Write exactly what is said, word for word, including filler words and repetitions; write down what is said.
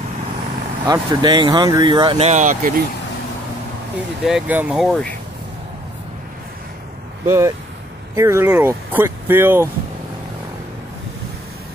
I'm so dang hungry right now I could eat, eat a dadgum horse. But here's a little quick fill.